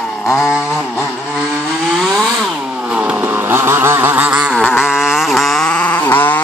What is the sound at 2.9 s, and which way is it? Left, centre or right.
Chainsaw, centre.